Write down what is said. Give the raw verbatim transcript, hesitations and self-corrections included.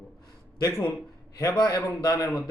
দেখুন, হেবা এবং দানের মধ্যে।